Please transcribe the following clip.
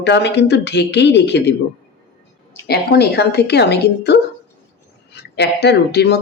আমি কিন্তু ঢেকেই রেখে দেব। এখন এখান থেকে আমি কিন্তু একটা রুটির মতো।